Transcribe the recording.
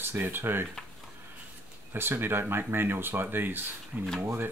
There too. They certainly don't make manuals like these anymore.